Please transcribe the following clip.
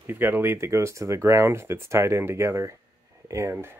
You've got a lead that goes to the ground that's tied in together, and